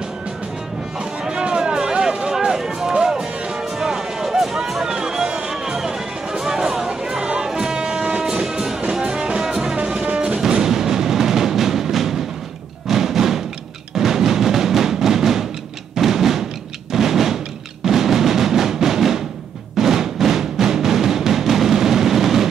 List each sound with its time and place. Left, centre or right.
1.2 s music: centre
10.4 s music: centre
16.0 s percussion: centre
16.9 s a sound: centre
17.8 s music: centre